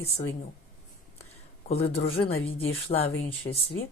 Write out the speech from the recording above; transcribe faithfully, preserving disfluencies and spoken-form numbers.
І свиню. Коли дружина відійшла в інший світ,